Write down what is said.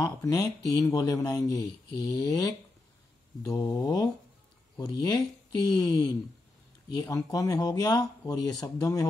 अपने 3 गोले बनाएंगे, 1, 2 और ये 3। ये अंकों में हो गया और ये शब्दों में।